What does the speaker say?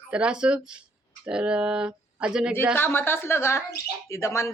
तर असो, तर अजून एकदा जे कामात असलं का तिथं मन.